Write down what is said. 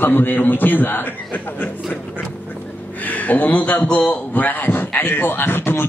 Ukamubera umukiza. Ubumuga bwo burahari, ariko afite.